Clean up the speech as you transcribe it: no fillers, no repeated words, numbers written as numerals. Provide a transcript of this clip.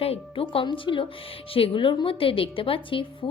একটু কম ছিল, সেগুলোর মধ্যে দেখতে পাচ্ছি।